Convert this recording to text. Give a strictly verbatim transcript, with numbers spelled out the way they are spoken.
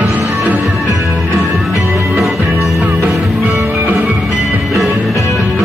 (no speech)